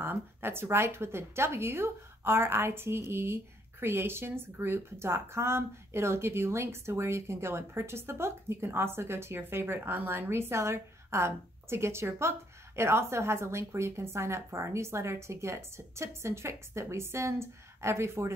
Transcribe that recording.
That's Write with a W, R-I-T-E, creationsgroup.com. It'll give you links to where you can go and purchase the book. You can also go to your favorite online reseller to get your book. It also has a link where you can sign up for our newsletter to get tips and tricks that we send every 4 to